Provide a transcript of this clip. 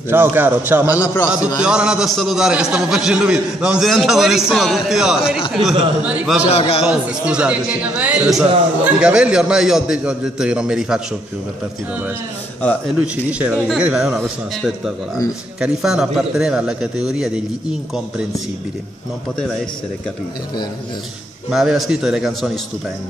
Ciao caro, ciao, ma alla prossima. Ma tutti ora andate a salutare che stiamo facendo video. Non se n'è andato nessuno, tutti ora. Vabbè, caro, scusateci. I capelli ormai io ho detto che non me li faccio più per partito preso. Allora, e lui ci diceva che Califano è una persona spettacolare. Califano apparteneva alla categoria degli incomprensibili, non poteva essere capito. È vero, è vero. Ma aveva scritto delle canzoni stupende.